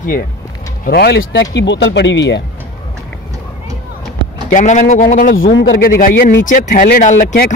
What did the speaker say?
ये royal Stag की बोतल पड़ी हुई है। कैमरामैन को कहूंगा थोड़ा जूम करके दिखाइए। नीचे थैले डाल रखे हैं।